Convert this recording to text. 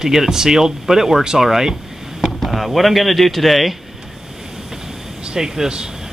To get it sealed, but it works all right. What I'm going to do today is take this